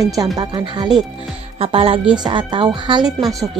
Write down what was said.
Mencampakkan Halit, apalagi saat tahu Halit masuk.